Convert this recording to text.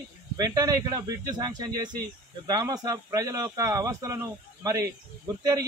వెంటనే ఇక్కడ bridge sanction చేసి గ్రామ ప్రజల యొక్క అవస్థలను మరి గుర్తెరిగి.